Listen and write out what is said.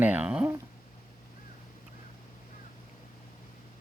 네요.